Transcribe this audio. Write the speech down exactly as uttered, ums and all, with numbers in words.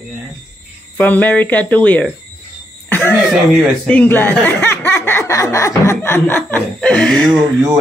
Yeah. From America to where? Same U S A. England. Yeah. From the U,